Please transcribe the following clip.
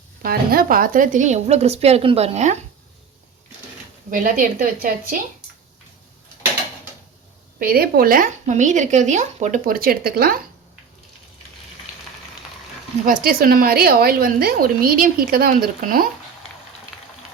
பாருங்கள், பார்த்தாலே தெரியும் எவ்வளோ கிறிஸ்பியாக இருக்குன்னு பாருங்கள். இப்போ எல்லாத்தையும் எடுத்து வச்சாச்சு. இப்போ இதே போல் நம்ம மீதி இருக்கிறதையும் போட்டு பொரித்து எடுத்துக்கலாம். ஃபஸ்ட்டே சொன்ன மாதிரி ஆயில் வந்து ஒரு மீடியம் ஹீட்டில் தான் வந்துருக்கணும்.